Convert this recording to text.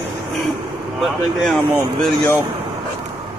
Let me down, I'm on video.